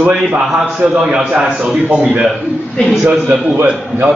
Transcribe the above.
除非你把他车窗摇下来，手去碰你的车子的部分，你要。